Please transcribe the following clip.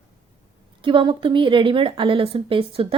किंवा मग तुम्ही रेडीमेड आलं लसूण पेस्टसुद्धा.